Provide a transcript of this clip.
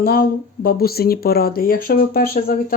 Каналу Бабусині Поради. Якщо ви вперше завітали